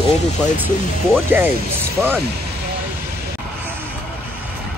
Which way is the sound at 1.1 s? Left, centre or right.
Centre.